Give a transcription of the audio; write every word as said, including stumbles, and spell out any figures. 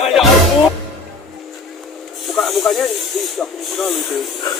Muka mukanya ih, aku sekali itu.